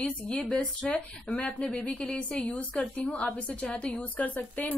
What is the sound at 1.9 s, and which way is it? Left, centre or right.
Speech, left.